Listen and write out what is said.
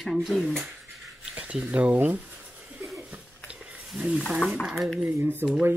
ឆ្ងាញ់ជាង ខ្ទិះដូង ហើយម្សៅនេះដាក់ឲ្យវារៀងស្រួយ។